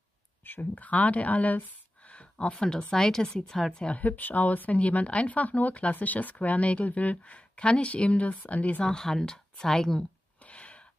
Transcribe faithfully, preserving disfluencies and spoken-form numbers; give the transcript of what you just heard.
Schön gerade alles. Auch von der Seite sieht's halt sehr hübsch aus. Wenn jemand einfach nur klassische Square-Nägel will, kann ich ihm das an dieser Hand zeigen.